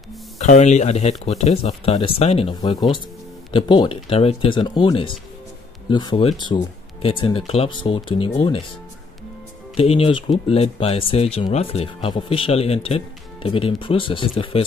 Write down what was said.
Currently at the headquarters after the signing of Weghorst, the board, directors and owners look forward to getting the club sold to new owners. The Ineos Group, led by Sir Jim Ratcliffe, have officially entered the bidding process. It's the first